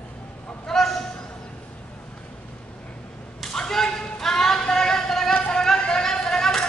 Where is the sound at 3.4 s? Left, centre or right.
Centre.